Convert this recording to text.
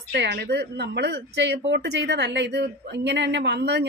അവസ്ഥയാണ്. ഇത് നമ്മൾ പോട്ട് ചെയ്തതല്ല, ഇത് ഇങ്ങനെ തന്നെ വന്നത്.